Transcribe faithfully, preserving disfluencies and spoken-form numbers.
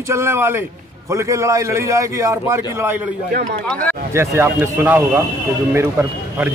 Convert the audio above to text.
चलने वाले खुल के लड़ाई लड़ी जाएगी, आर पार की लड़ाई लड़ी जाएगी। जैसे आपने सुना होगा कि जो मेरे ऊपर फर्जी।